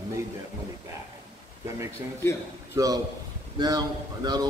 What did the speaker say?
Made that money back. Does that make sense? Yeah. So now, not